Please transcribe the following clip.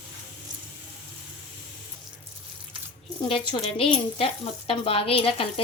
ఇంకా చూడండి, ఇంత మొత్తం బాగా ఇలా కలిపే.